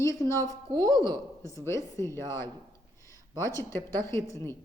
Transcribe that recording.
Їх навколо звеселяю. Бачите, птахи.